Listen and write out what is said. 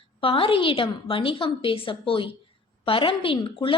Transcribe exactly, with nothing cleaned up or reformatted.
பாரியிடம் வணிகம் பேசப்போய் பறம்பின் குல.